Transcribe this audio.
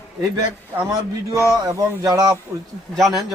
এই ব্যাগ আমার ভিডিও এবং যারা জানেন যে।